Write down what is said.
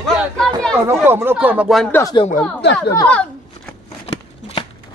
Oh, no come, no come. I go and dash dem well. Dash dem well.